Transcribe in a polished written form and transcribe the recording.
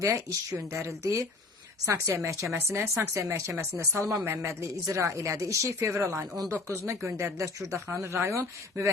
Və iş göndərildi Sanksiya məhkəməsinə. Sanksiya məhkəməsində Salman Məmmədli icra elədi işi. Fevral ayının 19-una göndərdilər Kürdaxanı rayon.